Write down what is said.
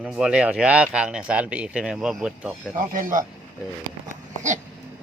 ยังบ่แล้วเถอะ ข้างเนี่ยสานไปอีกใช่ไหม บ่เบิดตอกเลย สองเส้นบ่ เออ